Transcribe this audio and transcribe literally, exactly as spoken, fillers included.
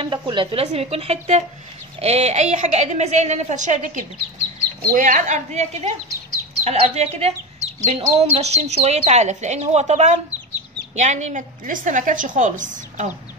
ده كله. لازم يكون حتة آه اي حاجة قديمة زي اللي أنا فرشاها دي كده. وعلى الأرضية كده، على الأرضية كده بنقوم رشين شوية علف، لأن هو طبعا يعني ما لسه ما كلش خالص اهو.